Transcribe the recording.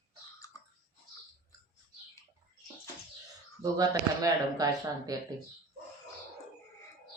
बघू आता ह्या मॅडम काय सांगते ते.